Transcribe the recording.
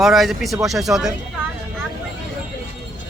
ওরা এই যে পিছে বসাইছে ওদের।